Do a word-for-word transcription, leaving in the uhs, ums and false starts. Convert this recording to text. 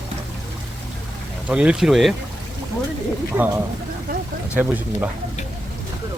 저게 일 킬로그램예요? 아, 재보시는구나.